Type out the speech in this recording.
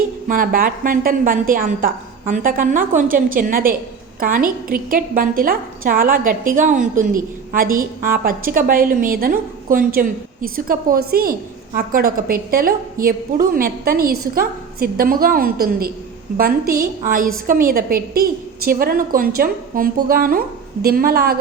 మన బ్యాడ్మింటన్ బంతి అంత, అంతకన్నా కొంచెం చిన్నదే. కాని క్రికెట్ బంతిలా చాలా గట్టిగా ఉంటుంది. అది ఆ పచ్చిక బయలు మీదను కొంచెం ఇసుక పోసి అక్కడొక పెట్టెలో ఎప్పుడూ మెత్తని ఇసుక సిద్ధముగా ఉంటుంది. బంతి ఆ ఇసుక మీద పెట్టి చివరను కొంచెం వంపుగాను దిమ్మలాగా.